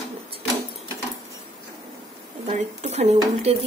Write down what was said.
এবার একটুখানি উল্টে।